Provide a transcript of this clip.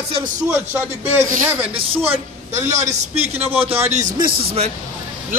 Said the sword shall be bathed in heaven. The sword that the Lord is speaking about are these missiles, man.